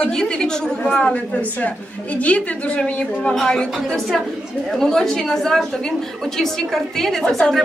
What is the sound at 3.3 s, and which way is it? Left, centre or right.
A woman's voice, centre.